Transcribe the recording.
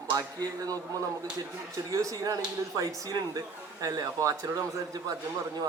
ബാക്കി നോക്കുമ്പോൾ നമുക്ക് ശരിക്കും ചെറിയൊരു സീനാണെങ്കിലും ഒരു ഫൈറ്റ് സീനുണ്ട് അല്ലേ? അപ്പോൾ അച്ഛനോട് സംസാരിച്ചപ്പോൾ അച്ഛൻ പറഞ്ഞു.